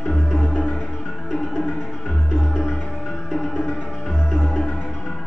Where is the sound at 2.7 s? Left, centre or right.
Centre.